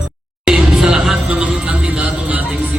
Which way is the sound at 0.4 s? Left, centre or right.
Centre.